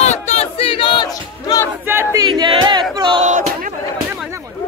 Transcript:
To sinoć kroz Cetinje prođe. Nemoj, nemoj, nemoj, nemoj.